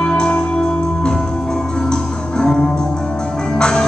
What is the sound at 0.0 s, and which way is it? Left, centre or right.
Music, centre.